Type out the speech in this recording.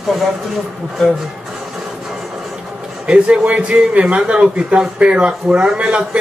Pagarte unos putazos. Ese güey sí me manda al hospital, pero a curarme las.